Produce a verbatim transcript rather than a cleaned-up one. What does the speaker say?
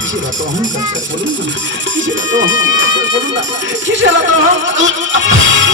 কিসের এত অহংকার স্যার বলুন না, কিসের এত অহংকার স্যার বলুন না, কিসের এত অহংকার?